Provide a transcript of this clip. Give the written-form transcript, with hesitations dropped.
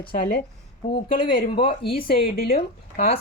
വെച്ചാൽ പൂക്കൾ വരുമ്പോൾ ഈ സൈഡിലും ആ